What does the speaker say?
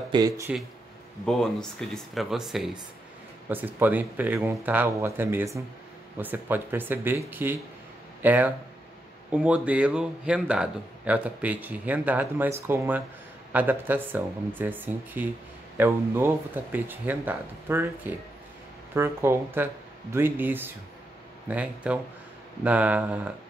Tapete bônus que eu disse para vocês. Vocês podem perguntar ou até mesmo você pode perceber que é o modelo rendado. É o tapete rendado, mas com uma adaptação. Vamos dizer assim que é o novo tapete rendado. Por quê? Por conta do início, né? Então, na